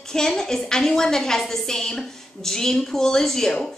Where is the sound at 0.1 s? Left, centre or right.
Centre.